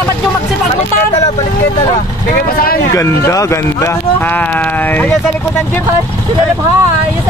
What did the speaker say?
Tamad yung magsipagmutan. Balik kayo dalawa. Bigay mo sa akin. Ganda, ganda. Hi. Ayan sa likod ng jeep. Sila hi.